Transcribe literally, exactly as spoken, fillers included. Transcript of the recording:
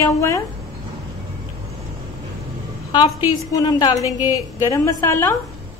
हुआ है। Half tea spoon हम डाल देंगे गरम मसाला।